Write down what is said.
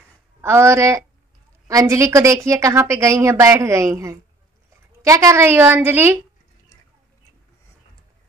और अंजलि को देखिए कहाँ पे गई हैं, बैठ गई हैं। क्या कर रही हो अंजलि?